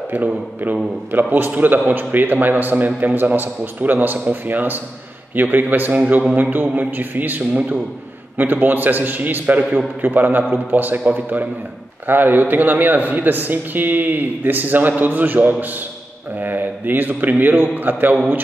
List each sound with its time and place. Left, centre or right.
0.1 s a man's voice: right
9.6 s a man's voice: right
10.0 s a man's voice: right